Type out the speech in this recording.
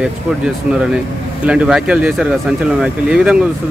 Export చేస్తున్నారని ఇలాంటి వ్యాఖ్యలు చేశారు కదా, సంచలన వ్యాఖ్యలు. ఏ విధంగా వస్తుంది?